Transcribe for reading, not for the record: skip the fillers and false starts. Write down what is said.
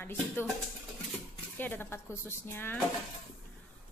Di situ dia ada tempat khususnya.